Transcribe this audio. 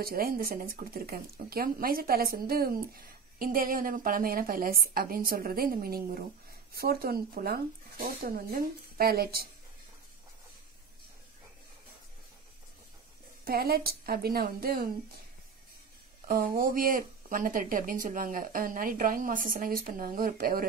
வச்சுதான் இந்த சென்டென்ஸ் கொடுத்துருக்கேன். ஓகே, மைசூர் பேலஸ் வந்து இந்தியாவிலே வந்து ரொம்ப பழமையான பேலஸ் அப்படின்னு சொல்றது இந்த மீனிங் வரும். ஃபோர்த் ஒன் போகலாம். ஃபோர்த் ஒன் வந்து பேலட். பேலட் அப்படின்னா வந்து ஓவியர் வண்ணத்தட்டு அப்படின்னு சொல்லுவாங்க. நிறைய டிராயிங் மாஸ்டர்ஸ் எல்லாம் யூஸ் பண்ணுவாங்க. ஒரு